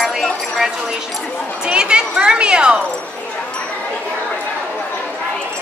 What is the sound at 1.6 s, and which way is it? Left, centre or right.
Speech, centre.